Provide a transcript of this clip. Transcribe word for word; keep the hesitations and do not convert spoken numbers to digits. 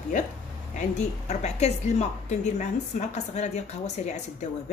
أبيض، عندي ربع كاس د الماء كندير معاه نص معلقه صغيرة ديال قهوة سريعة الذوبان.